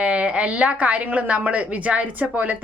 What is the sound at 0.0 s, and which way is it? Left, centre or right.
Speech, right.